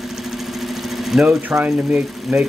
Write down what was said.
No trying to make